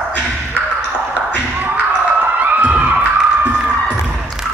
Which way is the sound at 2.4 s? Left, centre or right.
Right.